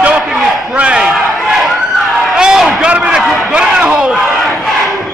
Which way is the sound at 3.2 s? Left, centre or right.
Centre.